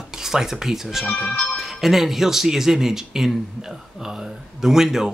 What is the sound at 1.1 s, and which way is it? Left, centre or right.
Speech, centre.